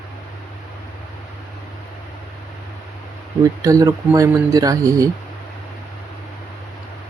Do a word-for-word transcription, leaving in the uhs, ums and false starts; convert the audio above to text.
विठ्ठल रखुमाई मंदिर आहे हे.